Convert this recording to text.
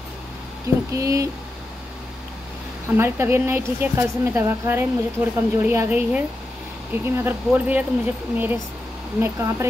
क्योंकि हमारी तबीयत नहीं ठीक है। कल से मैं दवा खा रही हूँ, मुझे थोड़ी कमजोरी आ गई है, क्योंकि मैं अगर बोल भी रही तो मुझे मैं कहाँ पर।